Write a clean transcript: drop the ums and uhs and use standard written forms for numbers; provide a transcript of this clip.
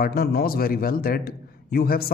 Partner knows very well that you have